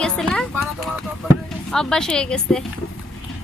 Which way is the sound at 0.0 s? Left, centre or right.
Centre.